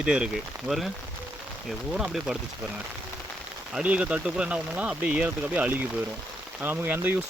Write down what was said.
இருக்குது பாருங்க. இது பூரா அப்படியே படுத்துச்சு பாருங்கள். அடி இருக்க தட்டு பூரா என்ன பண்ணணும்னா அப்படியே ஈரத்துக்கு அப்படியே அழுகி போயிடும். அது நமக்கு எந்த யூஸ்.